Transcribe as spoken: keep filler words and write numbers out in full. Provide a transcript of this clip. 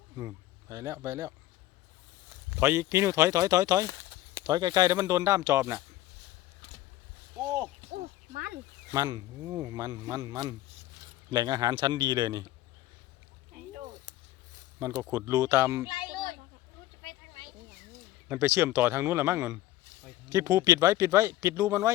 อืมไปแล้วไปแล้ว ถอยอีกพี่นิวถอยถอยถอยถอยถอยใกล้ๆแล้วมันโดนด้ามจอบน่ะ โอ้ โอ้มัน มันอู้มันมันมันแหล่งอาหารชั้นดีเลยนี่ มันก็ขุดรูตาม ไกลเลยรู้จะไปทางไหน มันไปเชื่อมต่อทางนู้นละมั้งนนพี่ภูปิดไว้ปิดไว้ ปิดรูมันไว้